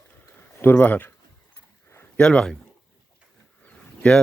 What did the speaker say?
Dur Bahar. Gel bakayım. Gel.